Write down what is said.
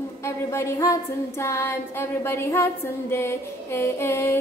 Everybody hurts sometimes, everybody hurts someday. Hey, hey.